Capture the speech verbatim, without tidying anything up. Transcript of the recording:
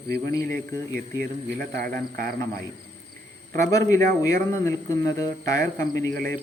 വിപണിയിലേക്ക് എത്തിയതും വില താഴാൻ കാരണമായി. റബ്ബർ വില ഉയർന്നു നിൽക്കുന്നത് ടയർ കമ്പനികളെ.